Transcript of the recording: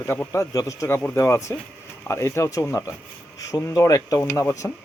কাপড়টা যথেষ্ট কাপড় দেওয়া আছে। আর এটা হচ্ছে ওড়নাটা, সুন্দর একটা ওড়না পাচ্ছেন।